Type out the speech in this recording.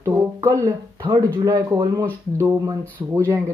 तो कल 3 जुलाई को ऑलमोस्ट 2 मंथ्स हो जाएंगे।